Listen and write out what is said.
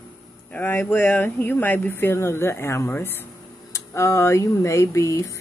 All right, well, you might be feeling a little amorous. You may be